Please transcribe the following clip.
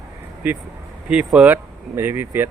พี่เฟิร์สไม่ใช่พี่เฟียส